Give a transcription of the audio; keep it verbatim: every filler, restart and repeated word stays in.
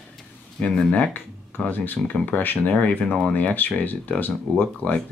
In the neck, causing some compression there, even though on the x-rays it doesn't look like.